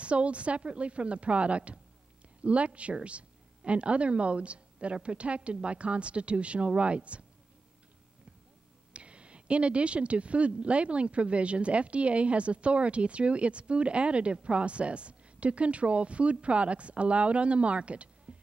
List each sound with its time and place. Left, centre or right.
0.0 s speech: right
8.9 s speech: right